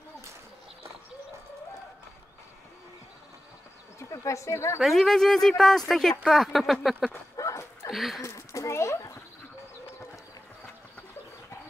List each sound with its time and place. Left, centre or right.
4.1 s speech: left
4.7 s speech: centre
7.3 s dog: left
7.9 s speech: centre
8.2 s a sound: left